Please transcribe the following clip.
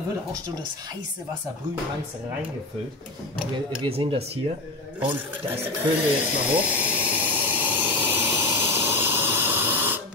Wird auch schon das heiße Wasser brühend heiß reingefüllt. Wir sehen das hier und das füllen wir jetzt mal hoch.